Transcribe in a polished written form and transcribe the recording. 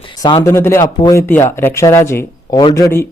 സാന്ത്വനത്തിലെ അപ്പുവായെത്തിയ രക്ഷരാജ് already